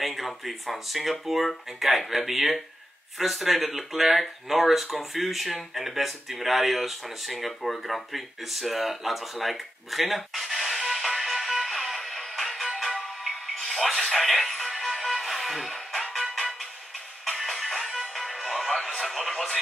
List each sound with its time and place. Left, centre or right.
0.0 s speech: centre
11.8 s music: centre
13.9 s radio: centre
14.3 s music: centre
17.4 s music: centre
18.9 s radio: centre
19.3 s radio: centre